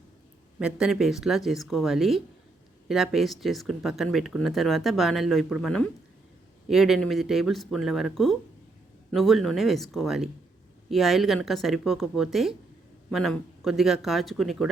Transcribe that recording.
మెత్తని పేస్ట్లా చేసుకోవాలి. ఇలా పేస్ట్ చేసుకుని పక్కన పెట్టుకున్న తర్వాత బాణల్లో ఇప్పుడు మనం 7-8 టేబుల్ స్పూన్ల వరకు నువ్వుల నూనె వేసుకోవాలి. ఈ ఆయిల్ కనుక సరిపోకపోతే మనం కొద్దిగా కాచుకుని కూడా.